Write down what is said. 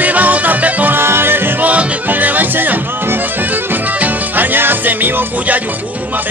Tape porãre yvotytýre vaicha jaha. Añasẽmívo ku jajuhúma.